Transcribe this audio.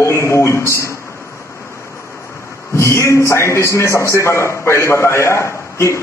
कोम्बुच। ये साइंटिस्ट ने सबसे पहले बताया कि।